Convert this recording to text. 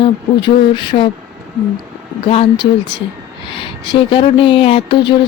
পুজোর সব গান চলছে, সেই কারণে এত জোরে।